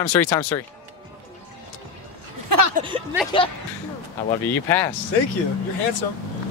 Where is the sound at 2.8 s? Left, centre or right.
Centre.